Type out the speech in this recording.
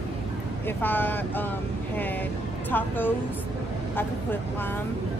If I had tacos, I could put lime.